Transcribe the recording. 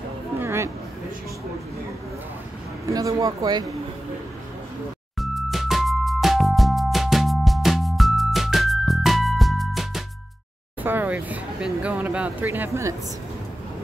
All right. Another walkway. So far we've been going about 3.5 minutes.